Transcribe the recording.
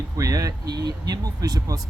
Dziękuję i nie mówmy, że Polska